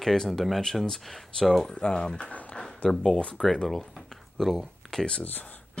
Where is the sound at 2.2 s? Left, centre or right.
Left.